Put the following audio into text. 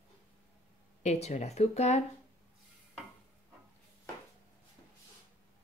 Echo el azúcar.